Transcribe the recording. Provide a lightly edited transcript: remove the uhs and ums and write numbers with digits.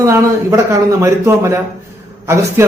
അതാണ് ഇവിടെ കാണുന്ന മരുത്വാമല, അഗസ്ത്യ.